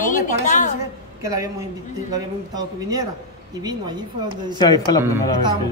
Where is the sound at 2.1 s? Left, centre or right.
Centre.